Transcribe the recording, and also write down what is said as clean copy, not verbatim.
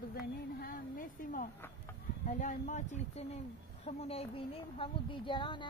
بزنین هم مثل ما. حالا ما چی تنیم خمونه بینیم، همون دیگران.